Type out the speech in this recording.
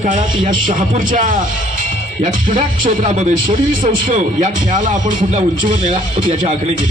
काळात या शहापूरच्या या क्रीडा क्षेत्रामध्ये शरीर सौष्ठव या खेळाला आपण कुठल्या उंचीवर नेणार आहोत याची आखणी केली.